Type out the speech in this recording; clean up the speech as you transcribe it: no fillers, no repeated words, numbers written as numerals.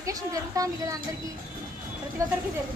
Education జరుగుతుంది కదా అందరికీ, ప్రతి ఒక్కరికి జరుగుతుంది.